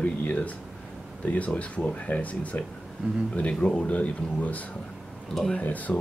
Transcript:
Ears, the ears always full of hairs inside. When they grow older, even worse, a lot of hair. So.